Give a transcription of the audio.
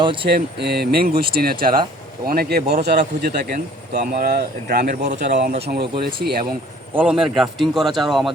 হচ্ছে ম্যাঙ্গোস্টিনের চারা। তো অনেকে বড় চারা খুঁজে থাকেন, তো আমরা ড্রামের বড় চারাও আমরা সংগ্রহ করেছি এবং কলমের গ্রাফটিং করা চারাও আমাদের।